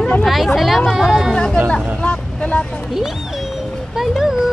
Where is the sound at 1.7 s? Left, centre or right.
Left.